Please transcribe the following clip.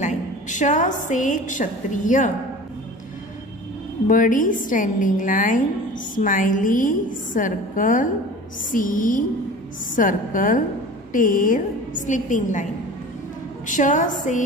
Line. क्ष से क्षत्रिय। बड़ी standing line, smiley, circle, C, circle, tail, sleeping line. क्ष से।